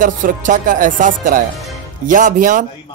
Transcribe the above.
सुरक्षा का एहसास कराया। यह अभियान।